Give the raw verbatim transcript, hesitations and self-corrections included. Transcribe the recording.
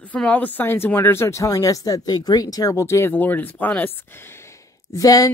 from all the signs and wonders are telling us that the great and terrible day of the Lord is upon us, then